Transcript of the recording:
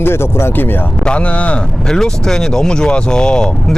덕후란 낌이야. 나는 벨로스텐이 너무 좋아서. 근데